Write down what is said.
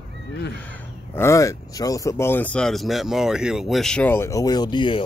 All right, Charlotte Football Insiders, Matt Maurer here with West Charlotte, OLDL.